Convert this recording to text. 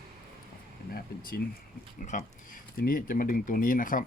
เห็นไหมฮะเป็นชิ้นนะครับ ทีนี้จะมาดึงตัวนี้นะครับ